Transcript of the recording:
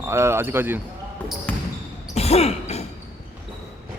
아직까지는.